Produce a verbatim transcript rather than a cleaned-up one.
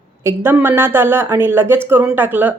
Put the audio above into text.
एकदम मनात आलं आणि लगेच करून टाकलं.